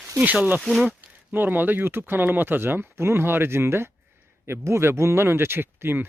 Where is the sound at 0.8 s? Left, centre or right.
Right.